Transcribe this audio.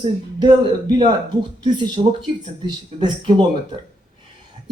Де біля 2000 локтів, це десь кілометр.